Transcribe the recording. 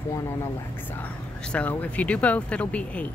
One on Alexa. So if you do both, it'll be 8.